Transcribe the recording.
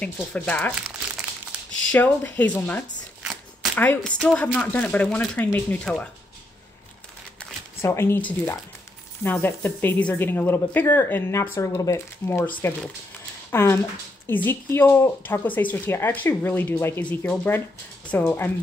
Thankful for that. Shelled hazelnuts. I still have not done it, but I want to try and make Nutella. So I need to do that now that the babies are getting a little bit bigger and naps are a little bit more scheduled. Ezekiel taco size tortilla. I actually really do like Ezekiel bread, so I'm